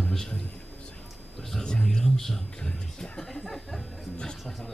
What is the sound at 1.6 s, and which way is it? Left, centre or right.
Speech, left.